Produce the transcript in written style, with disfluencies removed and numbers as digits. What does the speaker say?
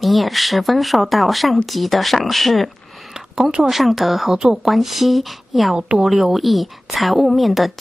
你也十分受到上级的赏识。工作上的合作关系要多留意财务面的。